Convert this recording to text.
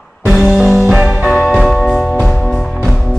(no speech)